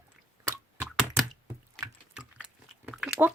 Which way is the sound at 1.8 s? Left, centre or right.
Centre.